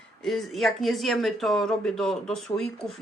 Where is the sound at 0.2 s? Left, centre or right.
Centre.